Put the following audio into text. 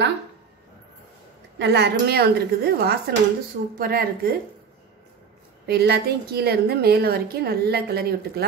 நல்லா அருமையாக வந்திருக்குது. வாசனை வந்து சூப்பராக இருக்குது. இப்போ எல்லாத்தையும் கீழே இருந்து மேலே வரைக்கும் நல்லா கிளறி விட்டுக்கலாம்.